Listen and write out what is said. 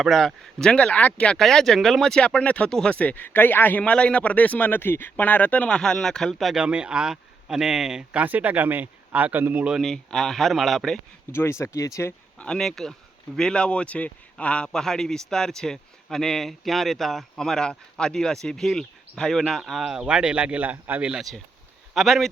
આપણા જંગલ આ કયા જંગલમાં છે આપણને થતું હશે, કંઈ આ હિમાલયના પ્રદેશમાં નથી, પણ આ રતનમહાલના ખલતા ગામે આ અને કાંસેટા ગામે આ કંદમૂળોની આ હારમાળા આપણે જોઈ શકીએ છીએ. અનેક વેલાઓ છે, આ પહાડી વિસ્તાર છે અને ત્યાં રહેતા અમારા આદિવાસી ભીલ ભાઈઓના આ વાડે લાગેલા આવેલા છે. આભાર મિત્રો.